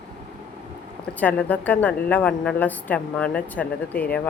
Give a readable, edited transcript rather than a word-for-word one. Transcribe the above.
അപ്പോൾ ചിലതൊക്കെ നല്ല വണ്ണുള്ള സ്റ്റെമ്മാണ്, ചിലത് തീരെ.